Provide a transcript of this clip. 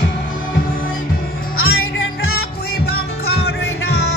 Ai ryanrapui bam khou rui na.